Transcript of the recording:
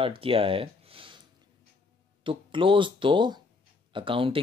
किया है तो क्लोज तो अकाउंटिंग।